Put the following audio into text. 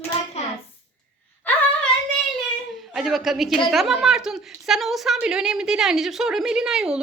Makas. Aa, ben değilim. Hadi bakalım ikiniz de. Ama Martun sen olsan bile önemli değil anneciğim. Sonra Melinay olur.